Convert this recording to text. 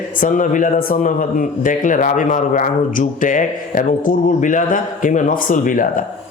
সন্না বিলাদা সন্না দেখলে রাবি মারুবি আনহুর যুগটা এক এবং কুরবুল বিলাদা কিংবা নফসুল বিলাদা।